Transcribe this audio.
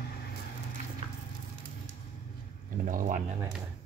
Để mình đổi hoành các bạn.